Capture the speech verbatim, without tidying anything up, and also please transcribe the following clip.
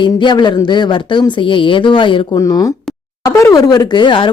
இந்தியாவிலிருந்து வர்த்தகம் செய்ய ஏதுவா இருக்கும்னு நபர் ஒருவருக்கு.